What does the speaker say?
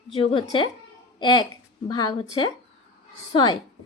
যোগ হচ্ছে 1 ভাগ হচ্ছে 6।